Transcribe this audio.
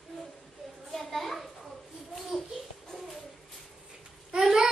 Maman.